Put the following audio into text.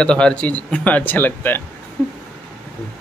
तो हर चीज़ अच्छा लगता है।